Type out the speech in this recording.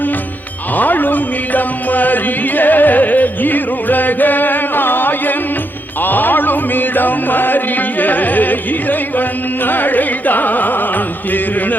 ஆளும் இடம் அறிய இருளக நாயன் ஆளுமிடம் அறிய இறைவன் அழைத்தான்.